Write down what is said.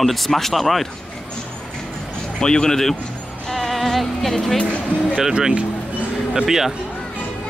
And smash that ride. What are you going to do? Get a drink. Get a drink. A beer.